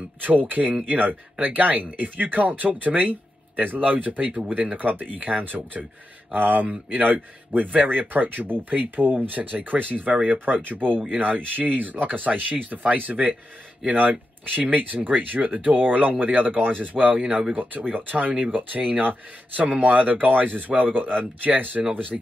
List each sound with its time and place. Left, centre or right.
0.2 s speech: right
17.3 s speech: right
17.6 s speech: right